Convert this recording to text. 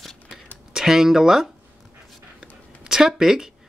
Tangela, Tepig.